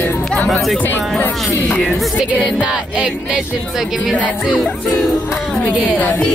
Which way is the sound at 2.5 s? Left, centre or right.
Right.